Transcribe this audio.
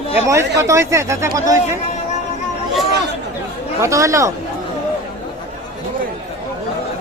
এ মহিষ কত হয়েছে চাচা? কত হয়েছে? কত হলো?